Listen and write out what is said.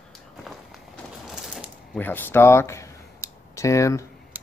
We have stock, tin.